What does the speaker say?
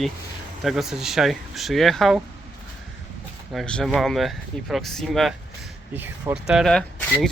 Tego, co dzisiaj przyjechał. Także mamy i Proximę, i Forterę. No i